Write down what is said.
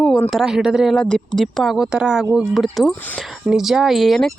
ಒಂಥರ ಹಿಡಿದ್ರೆ ಎಲ್ಲ ದಿಪ್ಪ ದಿಪ್ಪ ಆಗೋ ಥರ ಆಗೋಗ್ಬಿಡ್ತು ನಿಜ. ಏನಕ್ಕೆ.